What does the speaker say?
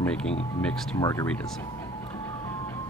Making mixed margaritas.